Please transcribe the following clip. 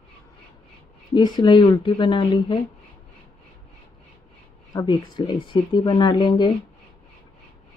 ये सिलाई उल्टी बना ली है। अब एक सिलाई सीधी बना लेंगे।